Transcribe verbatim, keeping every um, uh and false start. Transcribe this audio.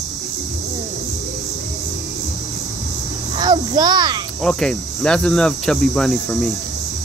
Oh, God. Okay, that's enough Chubby Bunny for me.